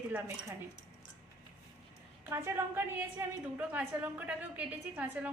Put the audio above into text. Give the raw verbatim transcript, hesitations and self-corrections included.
দিলাম এখানে। কাঁচা লঙ্কা নিয়েছি আমি দুটো, কাঁচা লঙ্কাটাকেও কেটেছি, কাঁচা লঙ্কা।